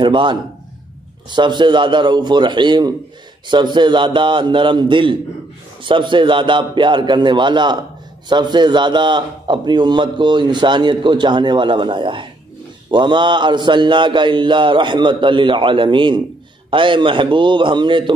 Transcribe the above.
मेहरबान, सबसे ज़्यादा रऊफ़ रहीम, सबसे ज़्यादा नरम दिल, सबसे ज़्यादा प्यार करने वाला, सबसे ज़्यादा अपनी उम्मत को, इंसानियत को चाहने वाला बनाया है। वमा अरसलनाका इल्ला रहमतल लिल आलमीन, ऐ महबूब हमने।